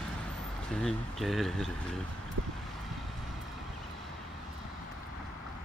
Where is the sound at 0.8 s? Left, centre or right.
Centre.